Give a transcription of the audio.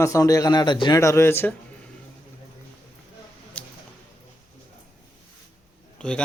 সাউন্ডে এখানে একটা জেনারেটর রয়েছে। তো এখানে।